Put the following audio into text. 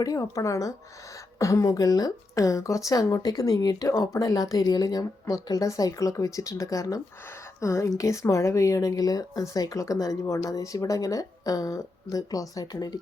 ഇവിടെ ഓപ്പണാണ്. മുകളിൽ കുറച്ച് അങ്ങോട്ടേക്ക് നീങ്ങിയിട്ട് ഓപ്പൺ അല്ലാത്ത ഏരിയയിൽ ഞാൻ മക്കളുടെ സൈക്കിളൊക്കെ വെച്ചിട്ടുണ്ട്. കാരണം ഇൻ കേസ് മഴ പെയ്യുകയാണെങ്കിൽ സൈക്കിളൊക്കെ നനഞ്ഞു പോകണ്ടെന്ന് വെച്ചാൽ ഇവിടെ അങ്ങനെ ഇത് ക്ലോസ് ആയിട്ടാണ് ഇരിക്കുന്നത്.